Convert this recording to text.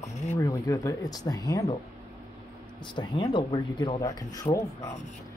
Really good, but it's the handle. It's the handle where you get all that control from.